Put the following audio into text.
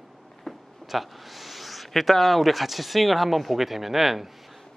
자, 일단 우리 같이 스윙을 한번 보게 되면은